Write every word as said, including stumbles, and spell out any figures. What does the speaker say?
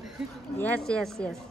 Yes, yes, yes.